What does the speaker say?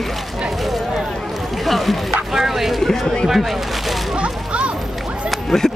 Go. Far away. Far away.